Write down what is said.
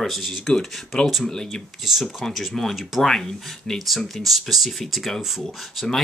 Process is good, but ultimately your subconscious mind, your brain needs something specific to go for. So.